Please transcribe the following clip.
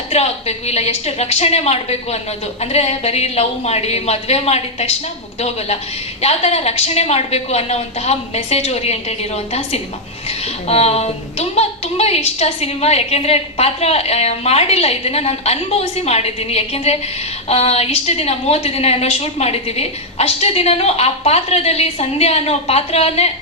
ಹತ್ರ ಆಗಬೇಕು, ಇಲ್ಲ ಎಷ್ಟು ರಕ್ಷಣೆ ಮಾಡಬೇಕು ಅನ್ನೋದು. ಅಂದರೆ ಬರೀ ಲವ್ ಮಾಡಿ ಮದುವೆ ಮಾಡಿದ ತಕ್ಷಣ ಮುಗ್ದೋಗಲ್ಲ, ಯಾವ ಥರ ರಕ್ಷಣೆ ಮಾಡಬೇಕು ಅನ್ನೋವಂತಹ ಮೆಸೇಜ್ ಓರಿಯೆಂಟೆಡ್ ಇರುವಂತಹ ಸಿನಿಮಾ. ತುಂಬ ತುಂಬ ಇಷ್ಟ ಸಿನಿಮಾ. ಯಾಕೆಂದರೆ ಪಾತ್ರ ಮಾಡಿಲ್ಲ, ಇದನ್ನು ನಾನು ಅನುಭವಿಸಿ ಮಾಡಿದ್ದೀನಿ. ಯಾಕೆಂದರೆ ಇಷ್ಟು ದಿನ 30 ದಿನ ಏನೋ ಶೂಟ್ ಮಾಡಿದ್ದೀವಿ, ಅಷ್ಟು ದಿನನೂ ಆ ಪಾತ್ರದಲ್ಲಿ ಸಂಧ್ಯಾ ಅನ್ನೋ ಪಾತ್ರನೇ.